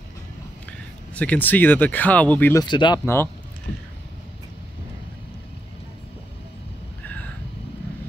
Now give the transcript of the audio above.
So you can see that the car will be lifted up now.